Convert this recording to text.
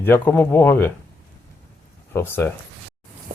Дякуємо Богові, що все.